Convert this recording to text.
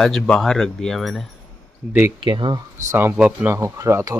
आज बाहर रख दिया मैंने, देख के, हाँ सांप वाप ना हो, रात हो।